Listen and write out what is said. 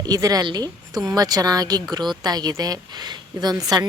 ಇದರಲ್ಲಿ ತುಂಬ ಚೆನ್ನಾಗಿ ಗ್ರೋತ್ ಆಗಿದೆ. ಇದೊಂದು ಸಣ್ಣ.